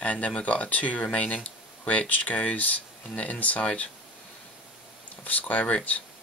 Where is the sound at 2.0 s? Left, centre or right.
Left.